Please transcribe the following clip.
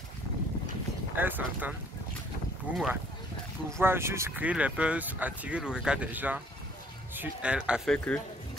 Elles s'entendent pour pouvoir juste créer les buzz, attirer le regard des gens sur elles afin que.